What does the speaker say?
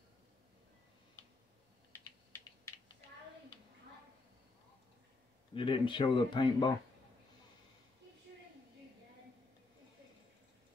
Sadly not. You didn't show the paintball? Keep shooting you, Dad. Keep shooting.